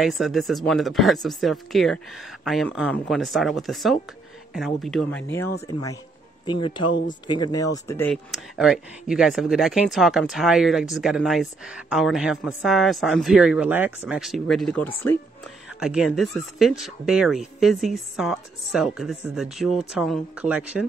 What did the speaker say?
Okay, so this is one of the parts of self-care. I am going to start out with a soak, and I will be doing my nails and my fingernails today. All right, you guys have a good day. I can't talk. I'm tired. I just got a nice hour and a half massage, so I'm very relaxed. I'm actually ready to go to sleep. Again, this is Finchberry Fizzy Salt Soak. This is the Jewel Tone Collection.